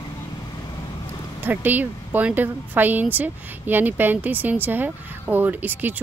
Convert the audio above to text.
30.5 inch यानी 35 inch है और इसकी।